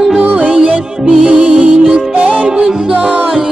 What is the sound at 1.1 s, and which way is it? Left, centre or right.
Music, centre.